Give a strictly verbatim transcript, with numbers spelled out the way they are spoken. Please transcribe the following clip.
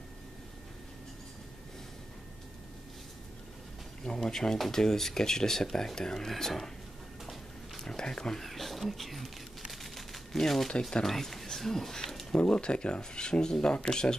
All we're trying to do is get you to sit back down, that's all. Okay, come on. I still can't get Yeah, we'll take that off. Take this off. We will take it off as soon as the doctor says.